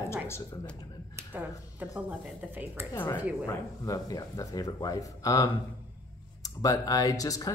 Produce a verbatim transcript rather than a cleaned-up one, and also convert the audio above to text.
Right. Joseph and Benjamin. The, the beloved, the favorites, Yeah, right, if you will. Right. The, yeah, the favorite wife. Um, but I just kind